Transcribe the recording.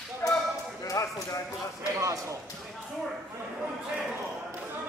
Good hustle, guys. Good hustle. Good hustle.